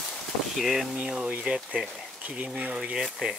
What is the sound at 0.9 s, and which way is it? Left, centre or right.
Speech, right.